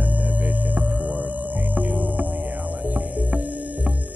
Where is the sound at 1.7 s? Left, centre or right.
Right.